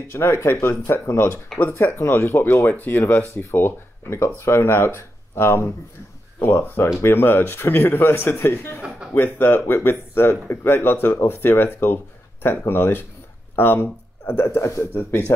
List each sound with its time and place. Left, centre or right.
0.1 s speech: left
1.9 s speech: left
15.0 s speech: left